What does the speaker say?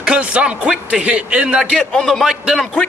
'Cause I'm quick to hit, and I get on the mic, then I'm quick.